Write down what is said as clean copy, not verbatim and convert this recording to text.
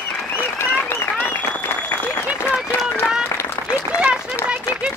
İstanbul'dan iki çocuğumla, 2 yaşındaki.